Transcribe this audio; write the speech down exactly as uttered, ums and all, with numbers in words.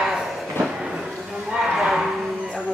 Громада і.